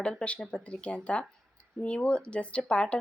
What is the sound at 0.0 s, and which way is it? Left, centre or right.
Speech, centre.